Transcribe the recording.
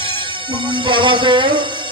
বাবা গো।